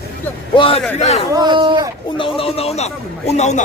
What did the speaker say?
와, 지랄. 온다, 온다, 온다, 온다. 온다, 온다.